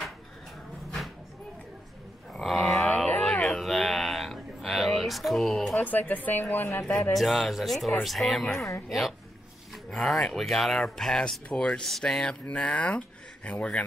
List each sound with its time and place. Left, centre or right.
2.4 s a sound: centre
5.8 s speech: left
6.8 s speech: centre